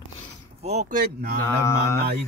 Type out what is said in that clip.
4 quid? Nah, never mind. Nah, you.